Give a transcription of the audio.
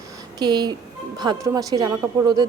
কি এই ভাদ্র মাসে জামা কাপড় রোদে।